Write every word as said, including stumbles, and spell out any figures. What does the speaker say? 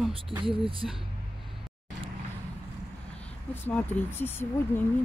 Что делается? Вот смотрите, сегодня мимо.